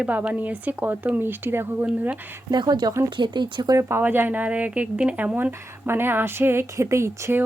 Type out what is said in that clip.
বাবা নিয়ে এসেছে, কত মিষ্টি দেখো বন্ধুরা। দেখো যখন খেতে ইচ্ছে করে পাওয়া যায় না, আর এক একদিন এমন মানে আসে খেতে ইচ্ছেও।